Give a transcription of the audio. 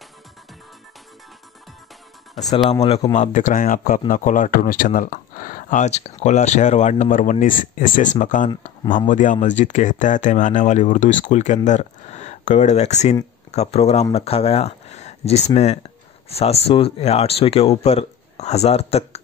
अस्सलाम वालेकुम, आप देख रहे हैं आपका अपना कोलार true news channel. आज कोलार शहर ward number 19 SS मकान महमूदिया मस्जिद के तहत में आने वाली उर्दू स्कूल के अंदर कोविड वैक्सीन का प्रोग्राम रखा गया, जिसमें 700 या 800 के ऊपर 1000 तक।